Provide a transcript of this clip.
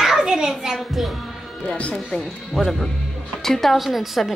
2017. Yeah, same thing. Whatever. 2017.